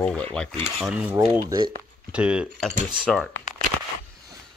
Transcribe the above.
Roll it like we unrolled it to at the start.